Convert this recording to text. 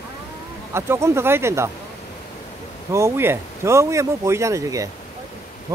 아, 조금 더 가야 된다. 저 위에 뭐 보이잖아, 저게.